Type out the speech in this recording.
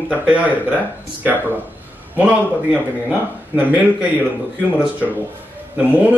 தட்டையா இருக்கிற ஸ்கேப்புலா. மூணாவது பார்த்தீங்க அப்படின்னா இந்த மேல்கை எலும்பு ஹியூமரஸ் சொல்லுவோம். இந்த மூணு